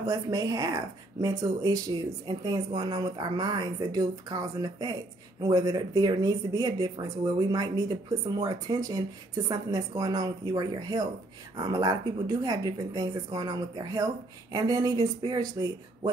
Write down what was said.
Of us may have mental issues and things going on with our minds that deal with cause and effect, and whether there needs to be a difference, where we might need to put some more attention to something that's going on with you or your health. A lot of people do have different things that's going on with their health, and then even spiritually, what